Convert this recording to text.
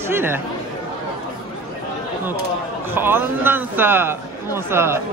しいね。もうこんなんさ、もうさ。